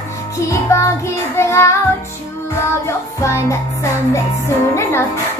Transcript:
Keep on keeping out true love, you'll find that someday soon enough.